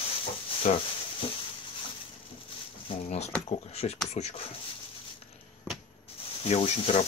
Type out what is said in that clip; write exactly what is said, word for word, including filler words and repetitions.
Так. Ну, у нас тут сколько? шесть кусочков. Я очень тороплюсь.